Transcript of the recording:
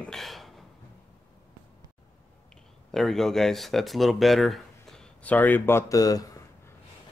There we go, guys. That's a little better. Sorry about the